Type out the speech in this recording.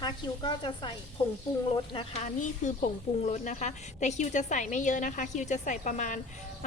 คิวก็จะใส่ผงปรุงรสนะคะ นี่คือผงปรุงรสนะคะ แต่คิวจะใส่ไม่เยอะนะคะ คิวจะใส่ประมาณ